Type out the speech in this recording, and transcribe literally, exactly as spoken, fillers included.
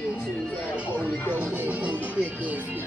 Two, that roll it, dough, then through the pickles.